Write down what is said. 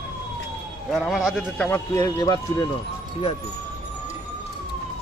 এবার আমার হাতে তো চামচ তুই এবার তুলে নাও, ঠিক আছে।